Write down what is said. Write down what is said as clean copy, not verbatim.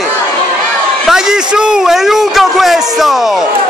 Dai su, è lungo questo!